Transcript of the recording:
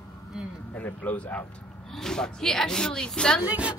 And it blows out. Sucks He actually selling it.